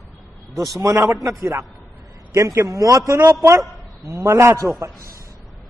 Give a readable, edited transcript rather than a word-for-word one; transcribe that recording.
દુશ્મનાવટ નથી રાખતો, કેમ કે મોતનો પણ મલાજો હોય.